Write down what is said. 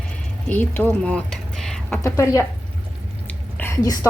І томат. А тепер я дістану.